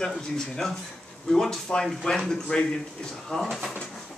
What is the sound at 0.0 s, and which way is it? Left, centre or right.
Speech, centre.